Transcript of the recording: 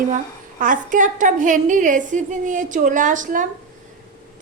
আজকে একটা ভেন্ডি রেসিপি নিয়ে চলে আসলাম।